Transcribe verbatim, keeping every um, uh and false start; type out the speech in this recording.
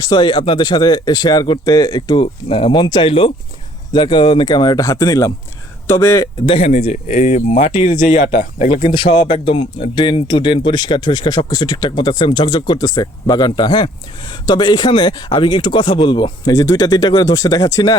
আপনাদের সাথে শেয়ার করতে একটু মন চাইলো, যার কারণে ক্যামেরাটা হাতে নিলাম। তবে দেখেন এই যে এই মাটির যে ইয়াটা, এগুলো কিন্তু সব একদম drain two drain পরিষ্কার টরিষ্কার সব কিছু ঠিকঠাক মতো আছে, ঝকঝক করতেছে বাগানটা। হ্যাঁ, তবে এখানে আমি একটু কথা বলবো। এই যে দুইটা তিনটা করে ধরছে দেখাচ্ছি না।